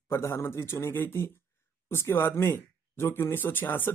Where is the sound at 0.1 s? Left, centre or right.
Left.